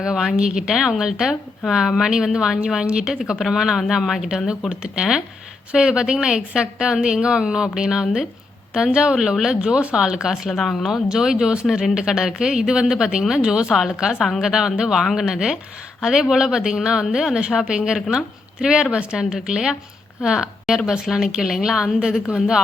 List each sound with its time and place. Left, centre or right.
0.3 s speech: centre
2.8 s speech: centre
4.7 s speech: right
10.5 s speech: centre
11.1 s speech: centre